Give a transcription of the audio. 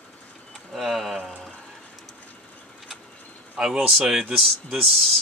I will say this